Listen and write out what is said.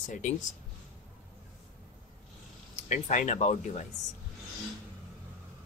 Settings and find about device.